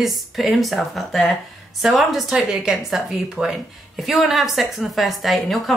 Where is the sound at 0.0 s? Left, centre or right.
Centre.